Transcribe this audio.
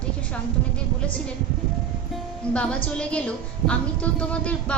রেখে সান্ত্বনা দিয়ে বলেছিলেন, বাবা চলে গেলেও আমি তো তোমাদের।